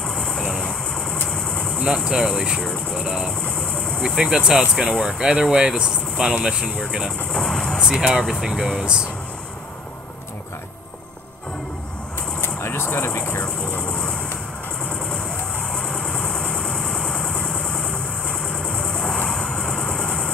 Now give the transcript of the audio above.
I don't know. I'm not entirely sure, but we think that's how it's gonna work. Either way, this is the final mission. We're gonna see how everything goes. Okay. I just gotta be careful.